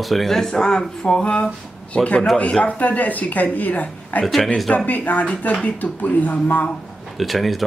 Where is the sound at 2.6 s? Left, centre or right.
Left.